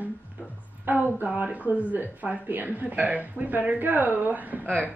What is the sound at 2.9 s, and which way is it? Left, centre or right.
A woman's voice, right.